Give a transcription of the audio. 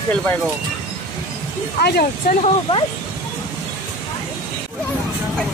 खेल पाएगा वो। आ जाओ, चलो बस।